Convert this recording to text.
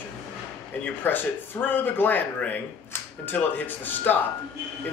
And you press it through the gland ring until it hits the stop.